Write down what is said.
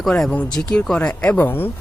করা এবং জিকির করা এবং।